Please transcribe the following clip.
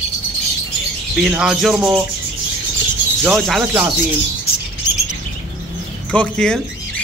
بين هاجرمو زوج على 30. كوكتيل.